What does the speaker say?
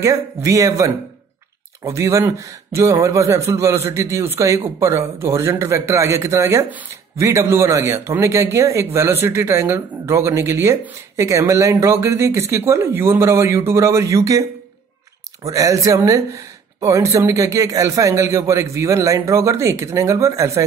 गया VF1, और V1 जो हमारे पास में एब्सोल्यूट वेलोसिटी थी उसका एक ऊपर जो हॉरिजॉन्टल वेक्टर आ गया, कितना आ गया VW1 आ गया। तो हमने क्या किया, एक velocity triangle draw करने के लिए एक ML line draw कर दी, किसकी इक्वल U1 बराबर U2 बराबर UK, और L से हमने पॉइंट से हमने क्या किया, एक अल्फा एंगल के ऊपर एक V1 line draw कर दी, कितने एंगल पर, अल्फा।